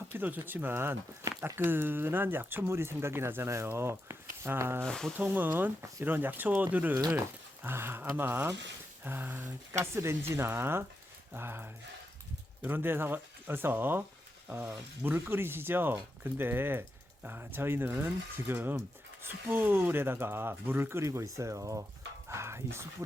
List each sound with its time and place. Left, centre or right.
0.1 s speech: right
4.9 s speech: centre
5.1 s speech: right
9.7 s speech: right